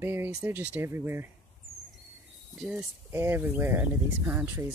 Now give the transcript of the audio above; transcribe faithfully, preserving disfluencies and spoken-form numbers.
Berries, they're just everywhere. Just everywhere under these pine trees.